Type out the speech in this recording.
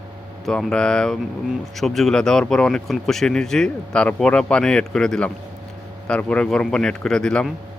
তো আমরা সবজিগুলো দেওয়ার পরে অনেকক্ষণ কষিয়ে নিয়েছি, তারপরে পানি অ্যাড করে দিলাম, তারপরে গরম পানি অ্যাড করে দিলাম।